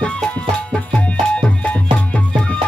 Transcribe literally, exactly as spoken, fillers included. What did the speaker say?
(no speech)